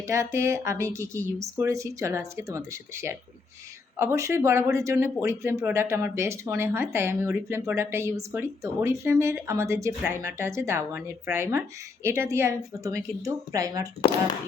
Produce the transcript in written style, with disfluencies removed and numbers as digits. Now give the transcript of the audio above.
এটাতে আমি কি কি ইউজ করেছি চলো আজকে তোমাদের সাথে শেয়ার করি। অবশ্যই বরাবরের জন্য ওরিফ্লেম প্রোডাক্ট আমার বেস্ট মনে হয়, তাই আমি ওরিফ্লেম প্রোডাক্টটা ইউজ করি। তো ওরিফ্লেমের আমাদের যে প্রাইমারটা আছে, দা ওয়ানের প্রাইমার, এটা দিয়ে আমি প্রথমে কিন্তু প্রাইমারটা